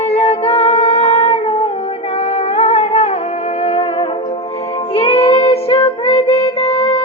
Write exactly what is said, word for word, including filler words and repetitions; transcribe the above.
लगा लो नारा, ये शुभ दिन।